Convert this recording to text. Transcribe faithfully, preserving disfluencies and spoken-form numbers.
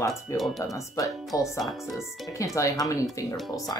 Lots of people have done this, but pulse oxes. I can't tell you how many finger pulse oxes.